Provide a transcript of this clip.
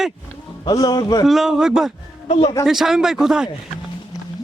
আল্লাহু আকবার, আল্লাহু আকবার। এই শামীম ভাই কোথায়?